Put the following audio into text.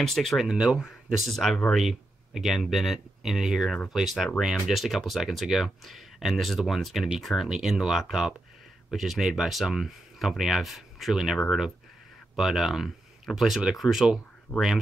Stick's right in the middle. This is, I've already, again, been in it here and I've replaced that RAM just a couple seconds ago. And this is the one that's going to be currently in the laptop, which is made by some company I've truly never heard of. But replace it with a Crucial RAM.